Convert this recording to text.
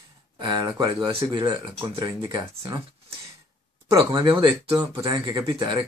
Alla quale doveva seguire la contravindicatio, no? Però, come abbiamo detto, poteva anche capitare